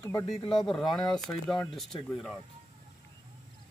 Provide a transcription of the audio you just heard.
کبڈی کلب رانیال سیداں، ڈسٹرکٹ گجرات۔